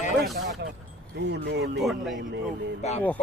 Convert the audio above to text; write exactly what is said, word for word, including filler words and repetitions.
Dulu lu lu lu lu. Wah.